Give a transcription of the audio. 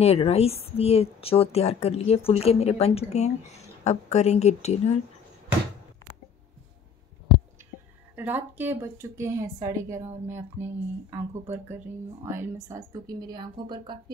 Rice भी है जो तैयार कर लिए, फुलके मेरे बन चुके हैं। अब करेंगे डिनर। रात के बज चुके हैं 11:30 और मैं अपनी आंखों पर कर रही हूँ ऑयल मसाज, क्योंकि मेरी आंखों पर काफ़ी।